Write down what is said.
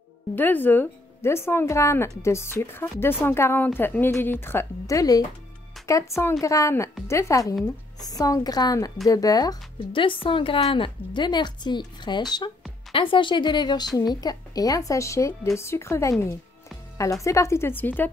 2 œufs, 200 g de sucre, 240 ml de lait, 400 g de farine, 100 g de beurre, 200 g de myrtille fraîche, un sachet de levure chimique et un sachet de sucre vanillé. Alors c'est parti tout de suite.